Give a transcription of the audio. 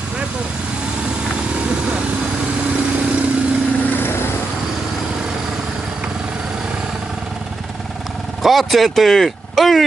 Katseetiin!